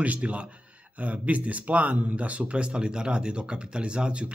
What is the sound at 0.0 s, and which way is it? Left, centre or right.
Speech, right.